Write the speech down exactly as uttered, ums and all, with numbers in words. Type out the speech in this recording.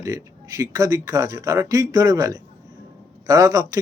শিক্ষা দীক্ষা আছে, তারা ঠিক ধরে ফেলে। তারা তার থেকে।